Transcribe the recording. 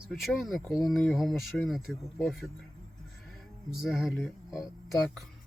Звичайно, коли не його машина, типу, пофіг. Взагалі. А так.